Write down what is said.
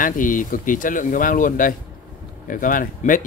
Thì cực kỳ chất lượng cho bác luôn đây. Đây các bác này, made.